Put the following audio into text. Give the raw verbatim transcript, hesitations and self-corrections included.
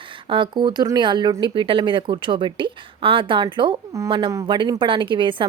కూతుర్ని అల్లుడిని పీటల మీద కూర్చోబెట్టి ఆ దాంట్లో మనం వడి నింపడానికి వేసాం.